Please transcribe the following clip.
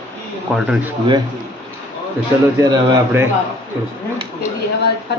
Cold drinks પીવે. તો ચલો, ત્યારે હવે આપણે થોડું.